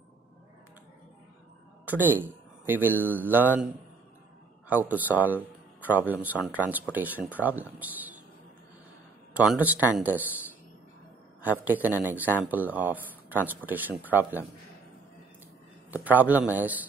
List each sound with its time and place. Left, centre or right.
1.9 s speech: centre
4.6 s speech: centre
9.3 s speech: centre
9.8 s speech: centre
11.6 s speech: centre
15.9 s speech: centre